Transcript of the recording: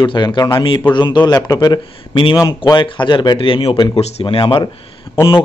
থাকেন, কারণ আমি এই পর্যন্ত ল্যাপটপের মিনিমাম কয়েক হাজার ব্যাটারি আমি ওপেন করছি, মানে আমার অন্য।